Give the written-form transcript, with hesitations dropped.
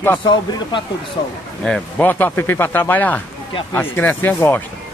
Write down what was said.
O sol brilha pra tudo, sol. É, bota o app pra trabalhar. As criancinhas gostam.